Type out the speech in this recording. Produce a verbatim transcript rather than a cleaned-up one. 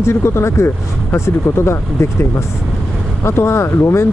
じることなく走ることができています。あとは路面。